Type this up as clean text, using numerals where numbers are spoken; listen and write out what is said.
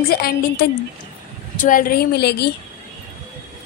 से एंडिंग तक ज्वेलरी ही मिलेगी।